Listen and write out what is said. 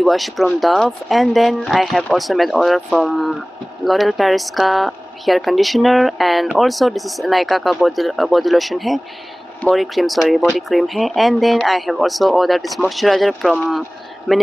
Wash from Dove, and then I have also made order from L'Oreal Paris ka hair conditioner, and also this is Nykaa ka body lotion hai, body cream, sorry, body cream hai. And then I have also ordered this moisturizer from.